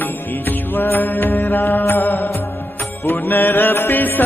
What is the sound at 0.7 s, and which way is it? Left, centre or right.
Music, left.